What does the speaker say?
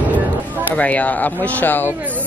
All right, y'all, I'm with Shelf.